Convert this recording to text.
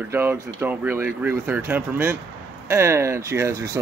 Dogs that don't really agree with her temperament, and she has herself.